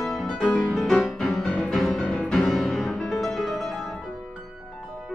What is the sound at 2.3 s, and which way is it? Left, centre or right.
Music, centre.